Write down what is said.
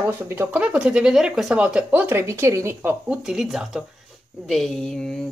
Subito, come potete vedere, questa volta oltre ai bicchierini ho utilizzato dei